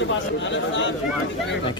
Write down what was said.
Thank you.